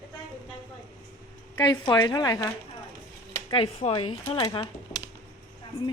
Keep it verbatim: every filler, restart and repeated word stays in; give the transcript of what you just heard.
ไก่ฝอยเท่าไหร่คะ ไก่ฝอยเท่าไหร่คะ